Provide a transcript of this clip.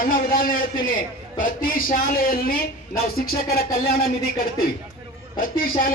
ಸಣ್ಣ ಉದಾಹರಣೆ ಹೇಳ್ತೀನಿ. ಪ್ರತಿ ಶಾಲೆಯಲ್ಲಿ ನಾವು ಶಿಕ್ಷಕರ ಕಲ್ಯಾಣ ನಿಧಿ ಕಟ್ತೀವಿ. ಪ್ರತಿ ಶಾಲೆ.